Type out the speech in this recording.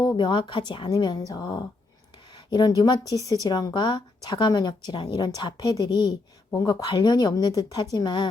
명확하지 않으면서 이런 류마티스 질환과 자가면역 질환, 이런 자폐들이 뭔가 관련이 없는 듯 하지만.